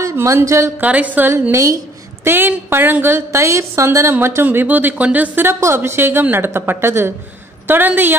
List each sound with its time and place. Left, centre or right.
0.0 s a sound: right
0.7 s a woman's voice: right
1.5 s a woman's voice: right
2.2 s a woman's voice: right
3.3 s a woman's voice: right